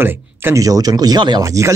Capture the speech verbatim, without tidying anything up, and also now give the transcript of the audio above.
嚟，跟住就會進攻。而家我哋又嗱，而家。